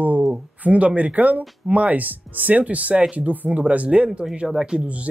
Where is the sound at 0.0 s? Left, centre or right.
Right.